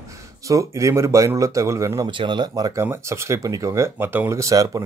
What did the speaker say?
So இதே மாதிரி பயனுள்ள தகவல் வேணும் நம்ம சேனலை மறக்காமல் சப்ஸ்கிரைப் பண்ணிக்கோங்க, மற்றவங்களுக்கு ஷேர் பண்ணுங்கள்.